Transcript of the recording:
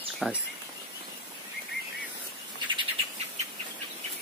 ಆಯ್ತು.